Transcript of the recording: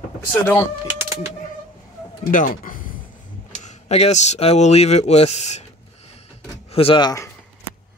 So don't. I guess I will leave it with huzzah.